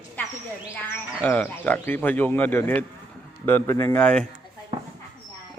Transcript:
จากที่เดินไม่ได้ค่ะ เออจากที่พยุงอะเดี๋ยวนี้เดินเป็นยังไง ค่อยๆลุกนะคะคุณยาย